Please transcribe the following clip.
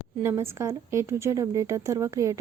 नमस्कार, A to Z update Atharva creator.